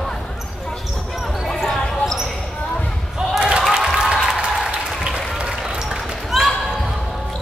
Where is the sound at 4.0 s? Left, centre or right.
Centre.